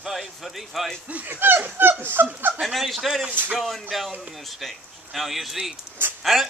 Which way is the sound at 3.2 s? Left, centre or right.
Right.